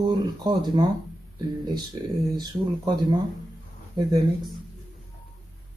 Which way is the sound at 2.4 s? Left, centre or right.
Centre.